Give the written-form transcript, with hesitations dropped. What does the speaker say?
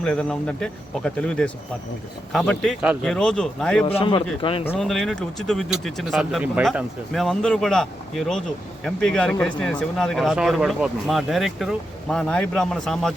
ఏదన్నా ఉందంటే ఒక తెలుగుదేశం పార్టీ. కాబట్టి ఈ రోజు నాయ బ్రాహ్మణులకి 200 యూనిట్లు ఉచిత విద్యుత్ ఇచ్చిన సందర్భంగా మేమందరూ కూడా ఈ రోజు ఎంపీ గారి కేశినేని శివనాథ్ గారి ఆధ్వర్యంలో మా డైరెక్టరు, మా నాయ బ్రాహ్మణ సామాజిక